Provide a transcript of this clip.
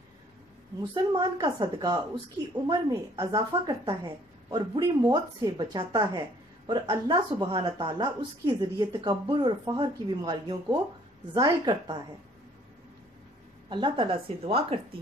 मुसलमान का सदका उसकी उम्र में इज़ाफ़ा करता है और बुरी मौत से बचाता है और अल्लाह सुबहान तआला उसके ज़रिए तकब्बुर और फ़ख्र की बीमारियों को ज़ायल करता है। अल्लाह ताला से दुआ करती।